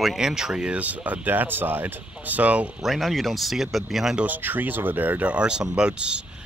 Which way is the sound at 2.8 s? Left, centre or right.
Centre.